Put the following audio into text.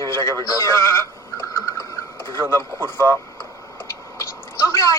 Nie wiesz, jak ja wyglądam. Wyglądam, kurwa. Dobra,